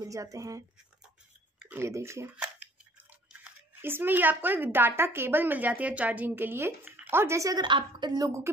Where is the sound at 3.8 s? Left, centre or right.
Right.